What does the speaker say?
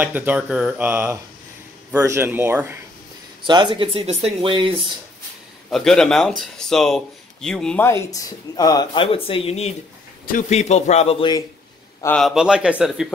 Like the darker version more. So as you can see, this thing weighs a good amount. So you might, I would say you need two people probably. But like I said, if you put